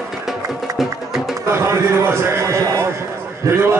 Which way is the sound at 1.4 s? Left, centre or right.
Right.